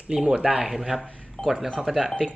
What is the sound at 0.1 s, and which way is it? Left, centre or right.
Speech, centre.